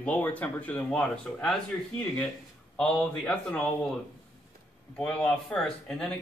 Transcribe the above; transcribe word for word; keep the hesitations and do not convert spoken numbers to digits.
Lower temperature than water. So as you're heating it, all of the ethanol will boil off first, and then it